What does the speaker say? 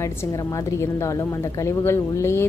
ஆயிடுச்சுங்கிற மாதிரி இருந்தாலும் அந்த கழிவுகள் உள்ளேயே.